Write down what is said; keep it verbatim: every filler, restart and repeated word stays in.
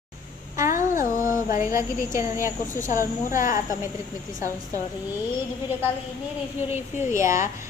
Halo, balik lagi di channelnya Kursus Salon Murah atau Metric Beauty Salon Story. Di video kali ini review-review ya.